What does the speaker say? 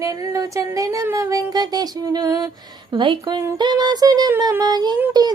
నెల్లు చల్లెనమ్మ వెంకటేశుడు, వైకుంఠవాసుడమ్మ మా ఇంటి.